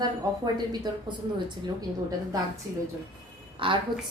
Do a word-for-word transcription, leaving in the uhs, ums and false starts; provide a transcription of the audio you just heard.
Of হোয়াইটের ভিতরে পছন্দ হয়েছিল, কিন্তু ওটাতে দাগ ছিল ওই জন্য। আর হচ্ছে।